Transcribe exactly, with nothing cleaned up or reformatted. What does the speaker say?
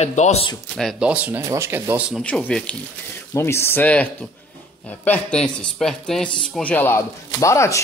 É dócil, é dócil, né? Eu acho que é dócil, não. Deixa eu ver aqui. Nome certo. É, pertences, pertences congelado. Baratinho.